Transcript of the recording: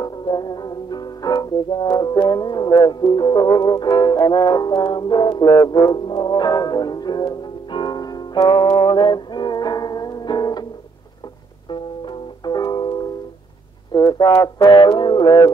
Stand, 'cause I've been in love before, and I found that love was more than just holding hands. If I fell in love.